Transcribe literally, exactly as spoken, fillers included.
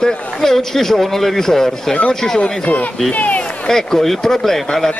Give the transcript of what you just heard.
Non ci sono le risorse, non ci sono i fondi. Ecco, il problema, la